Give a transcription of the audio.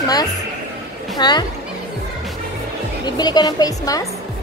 Mask? Ha? Bibili ka ng face mask?